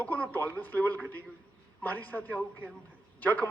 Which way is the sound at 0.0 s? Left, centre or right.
Left.